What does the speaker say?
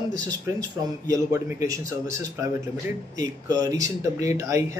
This is Prince from Yellowbird Immigration Services Private Limited. एक recent update आई है।